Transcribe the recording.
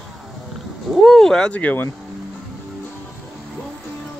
Ooh, that's a good one.